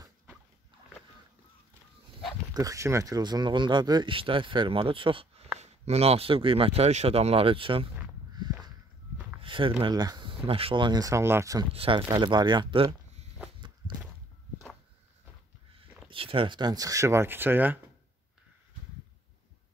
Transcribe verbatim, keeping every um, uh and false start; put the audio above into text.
qırx iki metr uzunluğundadır. İşlək fermadır. Çox münasib qiymətə iş adamları üçün, fermerlə məşğul olan insanlar üçün sərfəli variantdır. İki tərəfdən çıxışı var küçəyə.